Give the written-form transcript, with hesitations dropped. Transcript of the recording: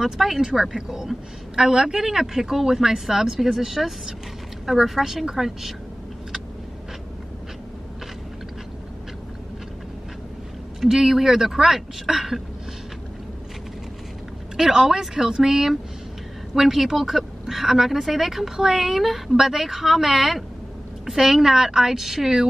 Let's bite into our pickle. I love getting a pickle with my subs because it's just a refreshing crunch. Do you hear the crunch? It always kills me when people, I'm not gonna say they complain, but they comment saying that I chew.